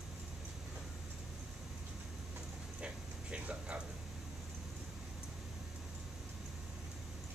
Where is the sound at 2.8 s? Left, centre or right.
Centre.